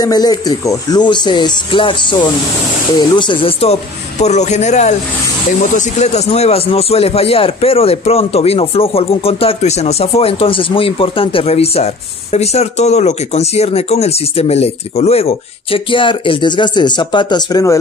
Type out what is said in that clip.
Eléctrico, luces, claxon, luces de stop. Por lo general, en motocicletas nuevas no suele fallar, pero de pronto vino flojo algún contacto y se nos zafó, entonces muy importante revisar. Revisar todo lo que concierne con el sistema eléctrico. Luego, chequear el desgaste de zapatas, freno.